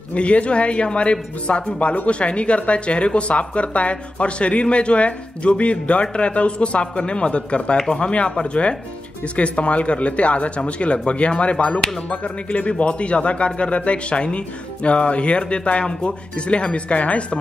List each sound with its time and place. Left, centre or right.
0.1 s speech: left